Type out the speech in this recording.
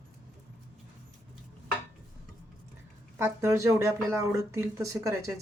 पातळ जेवढे आपल्याला आवडतील तसे करायचे.